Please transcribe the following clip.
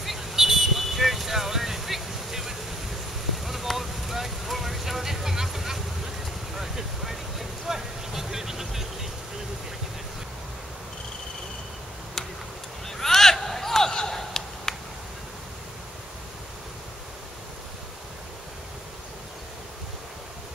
Change now, ready. On the ball, right, ball, ready,